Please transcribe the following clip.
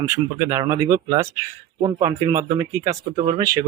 সম্পর্কে ধারণা দিব, প্লাস কোন পাম্পটির মাধ্যমে কি কাজ করতে পারবেন সেগুলো।